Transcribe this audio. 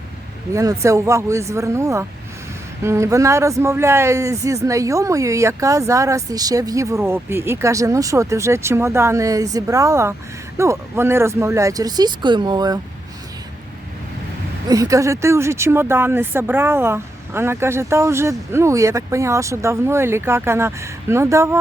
Я на це увагу і звернула. Вона розмовляє зі знайомою, яка зараз іще в Європі, і каже: "Ну що, ти вже чемодани зібрала?" Ну, вони розмовляють російською мовою. І каже: "Ти вже чемодани собрала?" Вона каже: "Та вже, ну, я так поняла, що давно, или как она, ну давай".